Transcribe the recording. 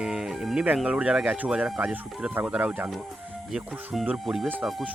এমনি ব্যাঙ্গালোর যারা গেছো বা যারা কাজের সূত্রে থাকো তারাও জানো যে খুব সুন্দর পরিবেশ, তা খুব।